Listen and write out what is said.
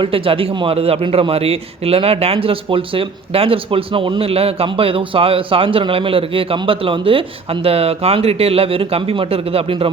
Voltage அதிகமாக வருது அப்படின்ற மாதிரி. இல்லைனா டேஞ்சரஸ் போல்ஸ்னால் ஒன்றும் இல்லை, கம்பம் எதுவும் சாஞ்சிற நிலைமையில இருக்குது, கம்பத்தில் வந்து அந்த காங்கிரீட்டே இல்லை, வெறும் கம்பி மட்டும் இருக்குது அப்படின்ற.